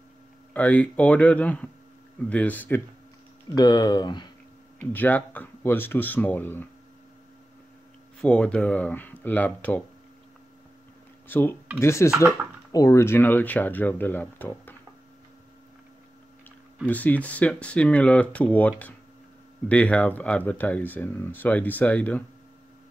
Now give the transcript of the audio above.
I ordered this. The jack was too small for the laptop. So this is the original charger of the laptop. You see, it's similar to what they have advertising. So I decided